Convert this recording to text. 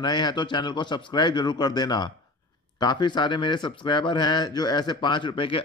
नए हैं तो चैनल को सब्सक्राइब जरूर कर देना। काफ़ी सारे मेरे सब्सक्राइबर हैं जो ऐसे 5 रुपए के